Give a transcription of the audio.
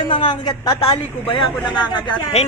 Nangangagat, tatali ko ba yan kung nangangagat?